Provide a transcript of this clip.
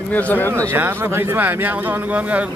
यहाँहरूलाई बिचमा हामी आउँदा अनुगमन।